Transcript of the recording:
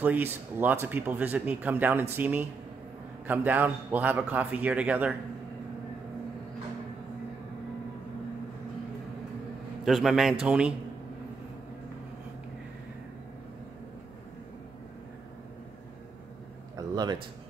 Please, lots of people visit me. Come down and see me. Come down. We'll have a coffee here together. There's my man, Tony. I love it.